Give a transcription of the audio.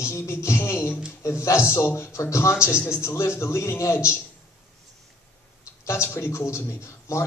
He became a vessel for consciousness to live the leading edge. That's pretty cool to me. Martin.